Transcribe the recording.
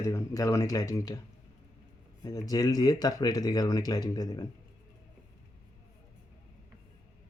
দেবেন galvanic লাইটিংটা, jail দিয়ে তারপরে এটা দিয়ে গ্যালভানিক লাইটিংটা দেবেন।